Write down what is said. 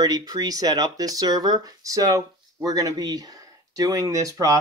Already pre-set up this server, so we're going to be doing this process.